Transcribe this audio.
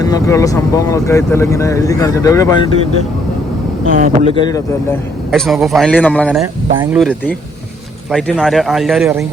എന്നൊക്കെയുള്ള സംഭവങ്ങളൊക്കെ ഇതെല്ലാം ഇങ്ങനെ എഴുതി കാണിച്ചിട്ട് എവിടെ 18 മിനിറ്റ് പുള്ളിക്കാരിയുടെ അടുത്തല്ലേ. ഗൈസ് നോക്കും, ഫൈനലി നമ്മളങ്ങനെ ബാംഗ്ലൂർ എത്തി. ഫ്ലൈറ്റിൽ നിന്ന് എല്ലാവരും ഇറങ്ങി.